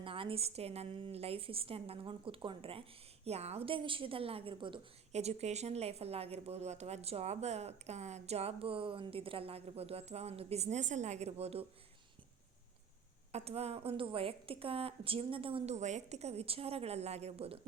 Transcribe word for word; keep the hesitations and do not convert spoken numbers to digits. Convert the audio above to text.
ನಾನಿಷ್ಟೇ, ನನ್ನ ಲೈಫ್ ಇಷ್ಟೇ ಅಂತ ಅನ್ಕೊಂಡು ಕೂತ್ಕೊಂಡ್ರೆ ಯಾವುದೇ ವಿಷಯದಲ್ಲಾಗಿರ್ಬೋದು, ಎಜುಕೇಷನ್ ಲೈಫಲ್ಲಾಗಿರ್ಬೋದು ಅಥವಾ ಜಾಬ ಜಾಬ್ ಒಂದು ಇದರಲ್ಲಾಗಿರ್ಬೋದು ಅಥವಾ ಒಂದು ಬಿಸ್ನೆಸ್ಸಲ್ಲಾಗಿರ್ಬೋದು ಅಥವಾ ಒಂದು ವೈಯಕ್ತಿಕ ಜೀವನದ ಒಂದು ವೈಯಕ್ತಿಕ ವಿಚಾರಗಳಲ್ಲಾಗಿರ್ಬೋದು.